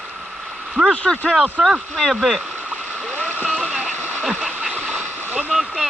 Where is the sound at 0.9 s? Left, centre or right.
Left.